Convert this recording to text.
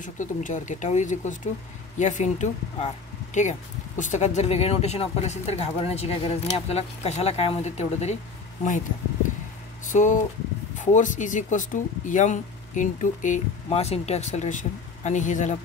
शकतो तुमच्यावरती. Tau is equals to F into R. ठीक आहे. पुस्तकात जर वेगळे नोटेशन वापरलं असेल तर घाबरण्याची काय गरज नाही. आपल्याला कशाला काय म्हणते तेवढं तरी माहीत आहे. So force is equals to m into a, mass into acceleration. आणि हे झालं.